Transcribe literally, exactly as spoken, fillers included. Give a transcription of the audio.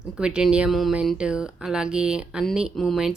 Quit India movement, అలాగే అన్ని moments.